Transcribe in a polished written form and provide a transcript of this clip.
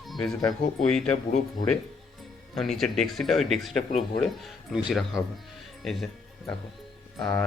ভেজে দেখো ওইটা পুরো ভরে, ওই নিচের ডেক্সিটা, ওই ডেক্সিটা পুরো ভরে লুচি রাখা হবে। এই যে দেখো। আর।